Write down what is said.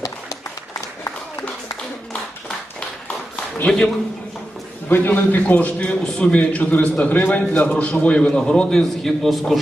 Виділити кошти у сумі 400 гривень для грошової винагороди згідно з